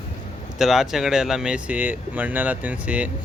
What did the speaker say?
ಈ ಥರ ಆಚೆಗಡೆ ಎಲ್ಲ ಮೇಯಿಸಿ, ಮಣ್ಣೆಲ್ಲ ತಿನ್ನಿಸಿ.